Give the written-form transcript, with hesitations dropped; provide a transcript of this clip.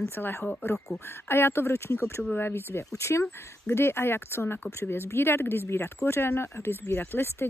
Celého roku. A já to v roční kopřivové výzvě učím, kdy a jak co na kopřivě sbírat, kdy sbírat kořen, kdy sbírat listy,